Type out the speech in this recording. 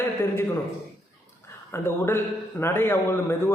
தெரிஞ்சுக்கணும். அந்த உடல் நடை அவங்கள மெதுவாக.